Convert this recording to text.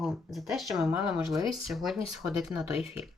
За те, що ми мали можливість сьогодні сходити на той фільм.